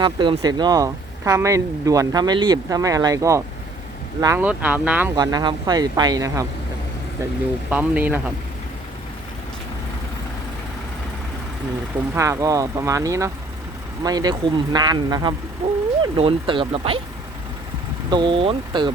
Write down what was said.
ครับเติมเสร็จก็ถ้าไม่ด่วนถ้าไม่รีบถ้าไม่อะไรก็ ล้างรถอาบน้ำก่อนนะครับ ค่อยไปนะครับ จะอยู่ปั๊มนี้นะครับ นี่คุมผ้าก็ประมาณนี้เนาะ ไม่ได้คุมนานนะครับโอ้ยโดนเติบแล้วไป โดนเติบ